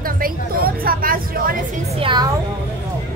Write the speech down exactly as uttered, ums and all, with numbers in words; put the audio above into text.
Também todos à base de óleo essencial.